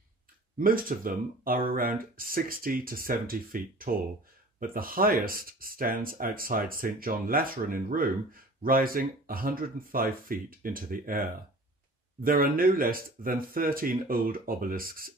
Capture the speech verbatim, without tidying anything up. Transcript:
Most of them are around sixty to seventy feet tall, but the highest stands outside Saint John Lateran in Rome, rising a hundred and five feet into the air. There are no less than thirteen old obelisks.